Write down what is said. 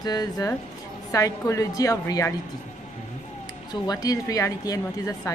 The psychology of reality. So what is reality and what is the